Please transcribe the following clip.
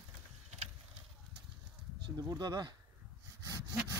Şimdi burada da.